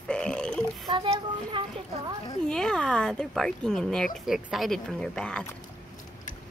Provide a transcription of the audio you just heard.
Face. Does everyone have to dog? Yeah, they're barking in there because they're excited from their bath.